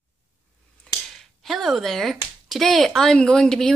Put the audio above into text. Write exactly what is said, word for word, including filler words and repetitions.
Hello there. Today I'm going to be